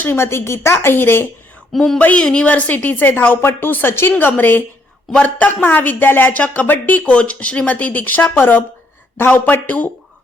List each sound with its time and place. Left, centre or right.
0.0 s a woman's voice: left